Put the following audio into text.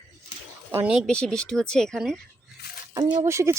অনেক বেশি বৃষ্টি হচ্ছে এখানে। আমি অবশ্য কিছু।